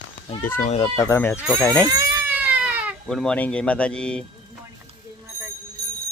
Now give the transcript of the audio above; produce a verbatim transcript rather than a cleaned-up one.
અને કે શું અત્યારે મેચકો ખાય નહીં. ગુડ મોર્નિંગ, જય માતાજી.